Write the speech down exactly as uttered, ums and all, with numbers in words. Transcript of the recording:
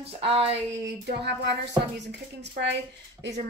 I don't have liners, so I'm using cooking spray. These are